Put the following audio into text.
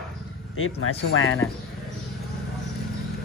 Tiếp mã số 3 nè.